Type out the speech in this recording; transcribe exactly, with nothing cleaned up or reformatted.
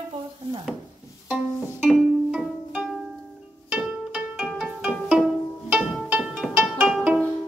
Pues anda.